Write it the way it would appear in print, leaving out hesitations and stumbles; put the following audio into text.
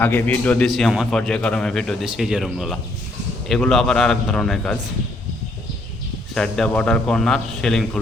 আগে ভিডিও দিছি, আমার পর্যায়ক্রমে ভিডিও দিছি। এই যে রুমগুলো, এগুলো আবার আরেক ধরনের কাজ। সাইড দা border corner, ceiling ফুল।